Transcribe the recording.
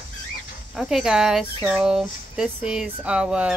Okay guys, so this is our